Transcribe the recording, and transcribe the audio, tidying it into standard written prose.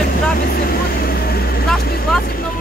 Здраве се Zašto izlazim na